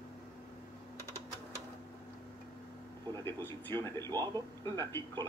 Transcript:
Dopo la deposizione dell'uovo, la piccola